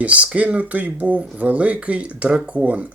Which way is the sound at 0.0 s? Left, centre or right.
Right.